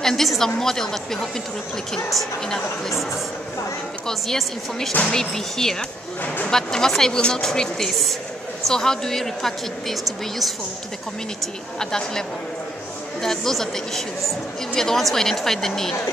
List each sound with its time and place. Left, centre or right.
0.0 s a woman's voice: centre
4.1 s speech: centre
6.2 s speech: left
6.5 s speech: centre
11.8 s speech: centre